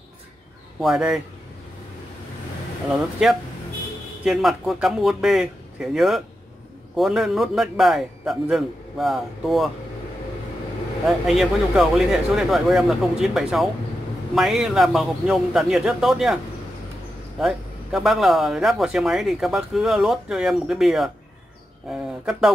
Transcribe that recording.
Ngoài đây là nút chết, trên mặt có cắm USB, thẻ nhớ, có nút nách bài, tạm dừng và tua. Đấy, anh em có nhu cầu có liên hệ số điện thoại của em là 0976. Máy làm bằng hộp nhôm tản nhiệt rất tốt nhá. Đấy, các bác là ráp vào xe máy thì các bác cứ lốt cho em một cái bìa cắt tông.